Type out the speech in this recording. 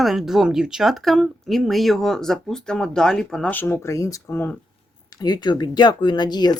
Двом дівчаткам, і ми його запустимо далі по нашому українському Ютубі. Дякую, Надія.